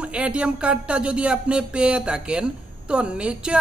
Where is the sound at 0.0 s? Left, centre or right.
Centre.